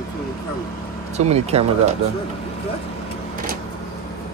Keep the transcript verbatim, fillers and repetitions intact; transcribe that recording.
Too many cameras out there.